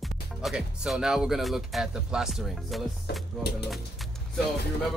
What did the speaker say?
Okay, so now we're gonna look at the plastering. So let's go up and look. So if you remember